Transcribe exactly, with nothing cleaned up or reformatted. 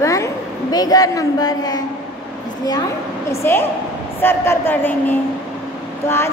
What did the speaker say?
One bigger number है, इसलिए हम इसे सर्कल कर देंगे। तो आज।